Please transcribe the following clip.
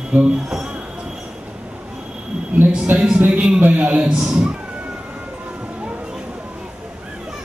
Next, ice breaking by Alex.